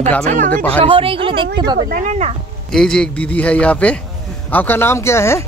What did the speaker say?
গ্রামের মধ্যে পাহাড়ি শহরে এগুলো দেখতে পাবেন না। এই যে এক दीदी है यहाँ पे, आपका नाम क्या है?